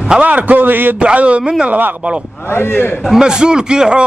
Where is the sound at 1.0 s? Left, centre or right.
Right.